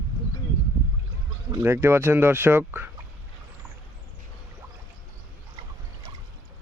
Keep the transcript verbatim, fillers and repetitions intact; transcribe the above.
দেখতে পাচ্ছেন দর্শক।